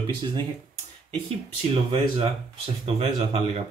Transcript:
Επίσης δεν έχει ψιλοβέζα, ψευτοβέζα θα έλεγα.